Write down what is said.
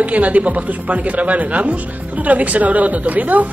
Και έναν τύπο από αυτούς που πάνε και τραβάνε γάμους, θα του τραβήξει ένα ωραίο το βίντεο.